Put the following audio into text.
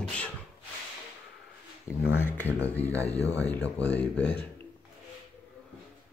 Mucho. Y no es que lo diga yo, ahí lo podéis ver.